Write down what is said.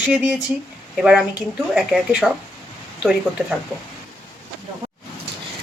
বসিয়ে দিয়েছি। এবার আমি কিন্তু একে একে সব তৈরি করতে থাকবো।